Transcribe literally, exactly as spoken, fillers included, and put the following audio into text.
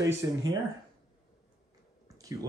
Space in here. Cute.